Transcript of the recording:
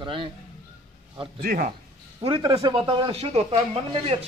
कराएं। जी हाँ, पूरी तरह से वातावरण शुद्ध होता है, मन में भी अच्छा।